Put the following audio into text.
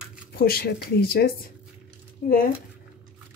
Poşetleyeceğiz ve